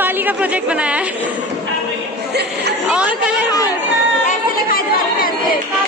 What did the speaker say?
दिवाली का प्रोजेक्ट बनाया है और कलरफुल। ऐसे।